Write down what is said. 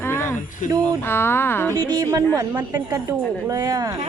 เวลามันขึ้น ดู อ๋อ ดูดีๆ มันเหมือนมันเป็นกระดูกเลยอ่ะ